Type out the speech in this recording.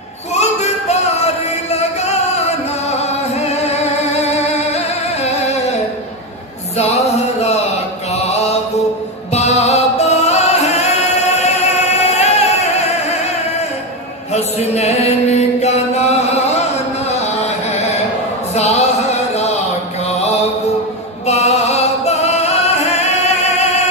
खुद पार लगाना है। ज़हरा का वो बाबा है, हसनैन का नाना है। ज़हरा का वो बाबा है।